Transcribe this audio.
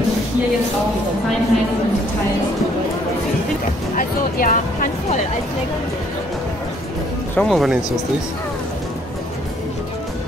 Hier jetzt auch Feinheiten und Details. Also ja, handvoll als Schau mal, Valencia, was das ist.